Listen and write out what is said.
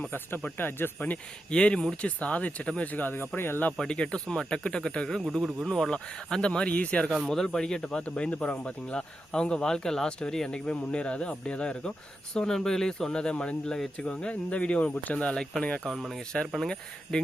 நம்ம கஷ்டப்பட்டு அட்ஜஸ்ட் பண்ணி ஏறி முடிச்சு சாதிச்சிட்டோமே வச்சுக்கோ, அதுக்கப்புறம் எல்லா படிக்கட்டும் சும்மா டக்கு டக்கு டக்குன்னு குடு குடு குடுன்னு ஓடலாம். அந்த மாதிரி ஈஸியாக இருக்கும். அந்த முதல் படிக்கட்டை பார்த்து பயந்து போகிறாங்க பார்த்தீங்களா, அவங்க வாழ்க்கை லாஸ்ட் வரையும் என்றைக்குமே முன்னேறாது, அப்படியே தான் இருக்கும். ஸோ நண்பர்களே, சொன்னதை மனதில் வச்சுக்கோங்க. இந்த வீடியோ உங்களுக்கு பிடிச்சிருந்தா லைக் பண்ணுங்கள், கமெண்ட் பண்ணுங்கள், ஷேர் பண்ணுங்கள்.